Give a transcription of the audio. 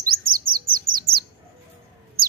(no speech)